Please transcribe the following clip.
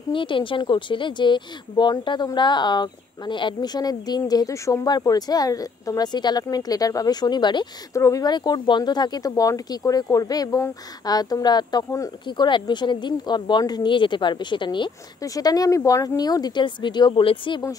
নিয়ে টেনশন করছিলে যে বন্ডটা তোমরা মানে অ্যাডমিশনের দিন যেহেতু সোমবার পড়েছে আর তোমরা seat allotment letter পাবে শনিবারে, তো রবিবারে কোর্ট বন্ধ থাকে, তো বন্ড কী করে করবে এবং তোমরা তখন কী করে অ্যাডমিশনের দিন বন্ড নিয়ে যেতে পারবে সেটা নিয়ে। তো সেটা নিয়ে আমি বন্ড নিয়েও ডিটেলস ভিডিও বলেছি এবং।